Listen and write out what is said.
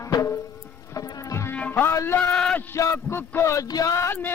حالا شوق کو جان۔